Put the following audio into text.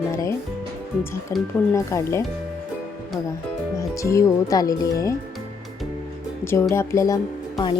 आहे. झाकण पुन्हा काढले. बघा, भाजी होत आलेली आहे. जेवढे आपल्याला पाणी.